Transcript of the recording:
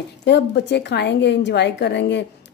फिर अब बच्चे खाएंगे, इंजॉय करेंगे।